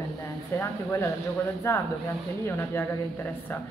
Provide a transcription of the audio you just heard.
Dipendenze, anche quella del gioco d'azzardo, che anche lì è una piaga che interessa.